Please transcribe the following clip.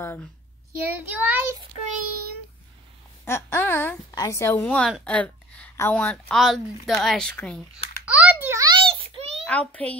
Here's your ice cream. I said I want all the ice cream. All the ice cream? I'll pay.